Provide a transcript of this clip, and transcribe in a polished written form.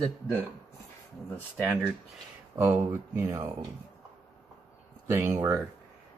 The standard, oh, you know, thing where